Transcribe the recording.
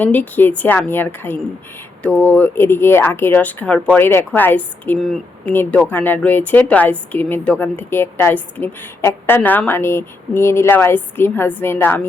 হাজব্যান্ডই খেয়েছে, আমি আর খাইনি। তো এদিকে আখের রস খাওয়ার পরে দেখো আইসক্রিমের দোকান রয়েছে। তো আইসক্রিমের দোকান থেকে একটা আইসক্রিম, একটা না মানে নিয়ে নিলাম ice cream husband আমি।